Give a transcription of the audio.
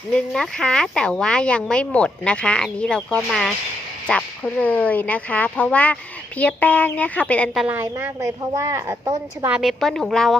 นึงนะคะ แต่ว่ายังไม่หมดนะคะ อันนี้เราก็มาจับเขาเลยนะคะ เพราะว่าเพลี้ยแป้งเนี่ยค่ะเป็นอันตรายมากเลย เพราะว่าต้นชบาเมเปิลของเรา